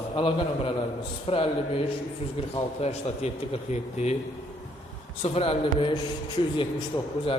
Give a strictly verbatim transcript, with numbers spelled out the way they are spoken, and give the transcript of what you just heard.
Əlaqə nömrələrimiz sıfır əlli beş üç yüz qırx altı səksən yeddi qırx yeddi, sıfır əlli beş iki yüz yetmiş doqquz.